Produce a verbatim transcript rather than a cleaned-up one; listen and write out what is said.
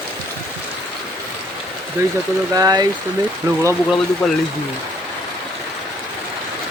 જોઈ શકો છો ગાઈસ તમે, લુગડો બુગડો બધું પલળી ગયું.